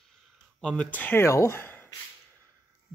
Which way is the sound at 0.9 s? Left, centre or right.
Left.